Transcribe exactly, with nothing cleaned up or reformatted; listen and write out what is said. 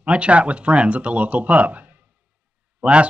I chat with friends at the local pub. Last